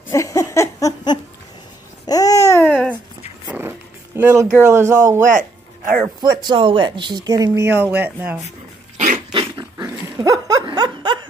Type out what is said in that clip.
Little girl is all wet. Her foot's all wet, and she's getting me all wet now.